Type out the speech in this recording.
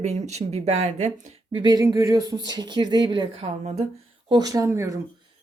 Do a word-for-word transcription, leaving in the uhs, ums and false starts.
Benim için biberdi. Biberin görüyorsunuz çekirdeği bile kalmadı. Hoşlanmıyorum.